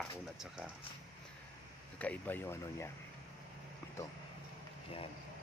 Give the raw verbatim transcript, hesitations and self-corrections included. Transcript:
At saka kakaiba yung ano niya. Ito. Yan.